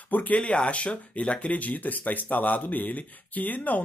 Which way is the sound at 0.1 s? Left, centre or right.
Left.